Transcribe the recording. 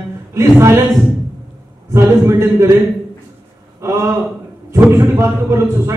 Please silence, silence maintain करें। छोटी छोटी बात के ऊपर लोग सुसाइड।